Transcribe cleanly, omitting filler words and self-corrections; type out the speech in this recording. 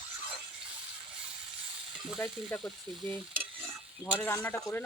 ওটাই চিন্তা করছি যে ঘরে রান্নাটা করে।